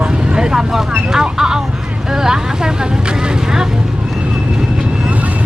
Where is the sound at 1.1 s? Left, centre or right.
Centre.